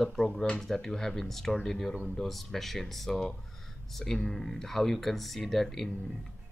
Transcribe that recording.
The programs that you have installed in your Windows machine. So in how you can see that in